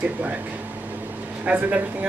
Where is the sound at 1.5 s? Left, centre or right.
Right.